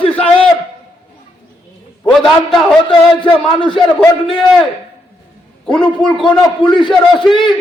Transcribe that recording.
সাহেব, প্রধানটা হতে হয়েছে মানুষের ভোট নিয়ে। কোন পুলিশের ওসি।